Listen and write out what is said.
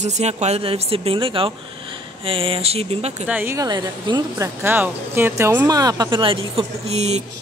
Assim, a quadra deve ser bem legal. É, achei bem bacana. Daí, galera, vindo pra cá, ó, tem até uma papelaria e